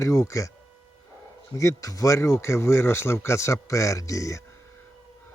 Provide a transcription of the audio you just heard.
Тварюки. Такі тварюки виросли в Кацапердії.